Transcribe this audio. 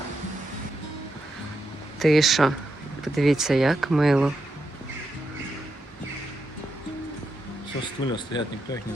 Тиша. Подивіться, як мило. Все, стулья стоят, никто их не